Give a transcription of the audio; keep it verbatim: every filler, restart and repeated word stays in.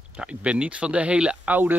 Nou, ik ben niet van de hele oude.